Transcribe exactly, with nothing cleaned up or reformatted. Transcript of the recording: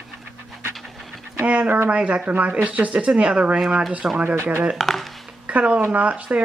And or my X-Acto knife. It's just, it's in the other room and I just don't wanna go get it. Cut a little notch there.